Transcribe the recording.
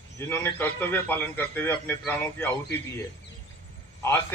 जिन्होंने कर्तव्य पालन करते हुए अपने प्राणों की आहुति दी है। आज से।